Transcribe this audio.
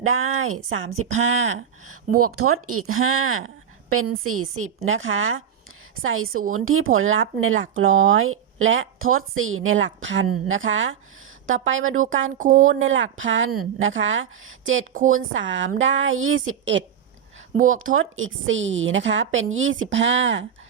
ได้ 35 บวกทดอีก 5 เป็น 40 นะคะ ใส่0ที่ผลลัพธ์ในหลักร้อย และทด 4 ในหลักพันนะคะ ต่อไปมาดูการคูณในหลักพันนะคะ7คูณ3ได้ 21 บวกทดอีก 4 นะคะ เป็น 25